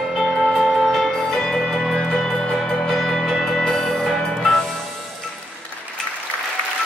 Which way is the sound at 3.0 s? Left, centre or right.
Centre.